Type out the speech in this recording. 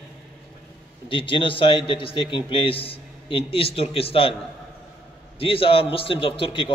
The genocide that is taking place in East Turkistan. These are Muslims of Turkic.